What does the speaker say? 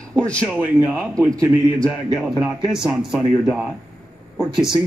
Or showing up with comedian Zach Galifianakis on Funny or Die, or kissing.